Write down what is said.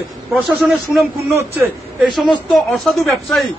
প্রশাসনের সুনাম ক্ষুণ্ণ হচ্ছে। এই সমস্ত অসাধু ব্যবসায়ী।